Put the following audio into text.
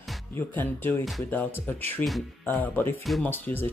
You can do it without a tree, but if you must use a